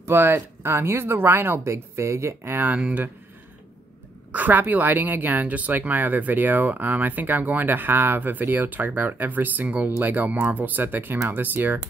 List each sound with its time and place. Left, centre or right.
0.0 s speech: right
4.3 s speech: right